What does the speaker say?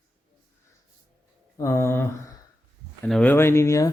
એના વેવાઈની ત્યાં.